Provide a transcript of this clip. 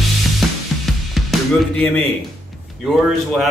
Remove the DME. Yours will have